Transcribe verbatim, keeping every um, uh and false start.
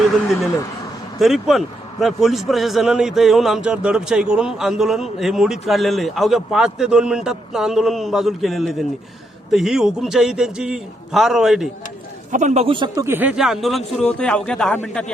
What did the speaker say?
निवेदन दिलेलं आहे, तरी पण प्र- पोलीस प्रशासनाने इथं येऊन आमच्यावर दडपशाही करून आंदोलन हे मोडीत काढलेलं आहे. अवघ्या पाच ते दोन मिनिटात आंदोलन बाजूला केलेलं आहे त्यांनी. तर ही हुकुमशाही त्यांची फार वाईट आहे. आपण बघू शकतो की हे जे आंदोलन सुरू होतं, अवघ्या दहा मिनिटात.